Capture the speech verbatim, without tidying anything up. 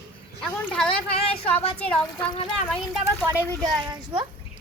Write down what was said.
এখন ঢালাই ফালাই সব আছে, রং ফং হবে। আমার কিন্তু আবার পরে ভিডিও আসবো।